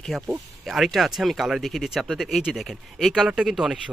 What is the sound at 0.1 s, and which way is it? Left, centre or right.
Speech, centre.